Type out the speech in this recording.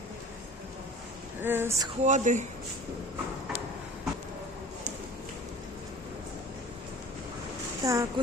Сходи. Так.